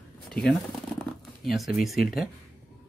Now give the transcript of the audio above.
ठीक है ना। यहाँ से भी सील्ड है।